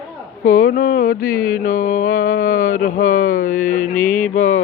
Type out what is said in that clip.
কোনো দিনও আর হয়নি।